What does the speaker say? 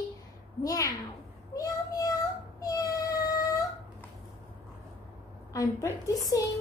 Meow, meow, meow, meow. I'm practicing.